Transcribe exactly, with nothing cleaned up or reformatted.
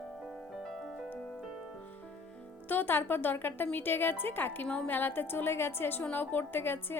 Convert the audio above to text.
তো তারপর দরকারটা মিটে গেছে, কাকিমাও মেলাতে চলে গেছে, সোনাও পড়তে গেছে।